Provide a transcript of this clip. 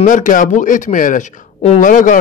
Qəbul etməyərək onlara qarşı.